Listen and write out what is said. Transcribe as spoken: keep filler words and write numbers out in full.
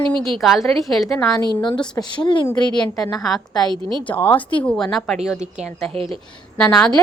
ನಿಮಗೆ ಈಗ ಆಲ್ರೆಡಿ ಹೇಳಿದೆ, ನಾನು ಇನ್ನೊಂದು ಸ್ಪೆಷಲ್ ಇಂಗ್ರೀಡಿಯೆಂಟನ್ನು ಹಾಕ್ತಾ ಇದ್ದೀನಿ ಜಾಸ್ತಿ ಹೂವನ್ನು ಪಡೆಯೋದಕ್ಕೆ ಅಂತ ಹೇಳಿ. ನಾನು ಆಗಲೇ.